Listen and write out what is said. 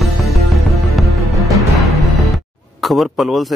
खबर पलवल से।